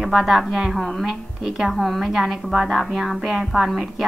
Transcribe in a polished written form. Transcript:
के बाद आप जाएं होम में, ठीक है। होम में जाने के बाद आप यहाँ पे आए, फॉर्मेट की।